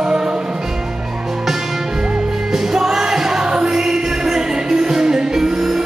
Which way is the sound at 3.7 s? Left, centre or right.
Centre.